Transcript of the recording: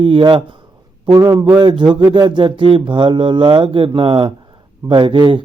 পুরন বইয়ের ঝগড়া জাতি ভালো লাগে না বাইরে।